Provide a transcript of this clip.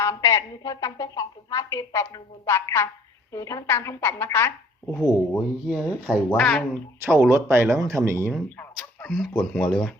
38 มีโทษจำคุก2-5 ปีปรับ10,000 บาทค่ะหรือทั้งจำทั้งปรับนะคะ โอ้โหเฮียใครวะแม่งเช่ารถไปแล้วมันทำอย่างนี้มัน ปวดหัวเลยวะ